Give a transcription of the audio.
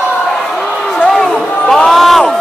Ball!